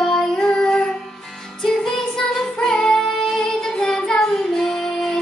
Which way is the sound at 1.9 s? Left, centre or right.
Centre.